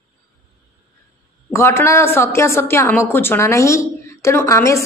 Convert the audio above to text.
ଘଟଣାର ସତ୍ୟାସତ୍ୟ ଆମକୁ ଜଣାନାହିଁ, ତେଣୁ ଆମେ।